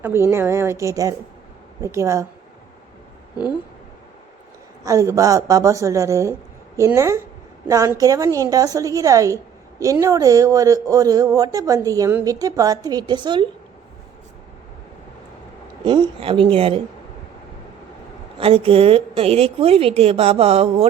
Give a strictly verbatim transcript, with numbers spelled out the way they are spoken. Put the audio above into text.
அப்படின்னு அவர் கேட்டார். ஓகேவா? ம் அதுக்கு பா பாபா சொல்கிறாரு, என்ன நான் கிழவன் என்றா சொல்கிறாய்? என்னோடு ஒரு ஒரு ஓட்டப்பந்தயம் விட்டு பார்த்து விட்டு சொல் ம் அப்படிங்கிறாரு. அதுக்கு இதை கூறிவிட்டு பாபா ஓ.